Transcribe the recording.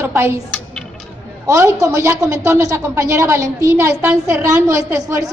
País. Hoy, como ya comentó nuestra compañera Valentina, están cerrando este esfuerzo.